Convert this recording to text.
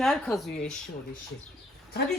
Tünel kazıyor eşşoğlu eşi. Tabii.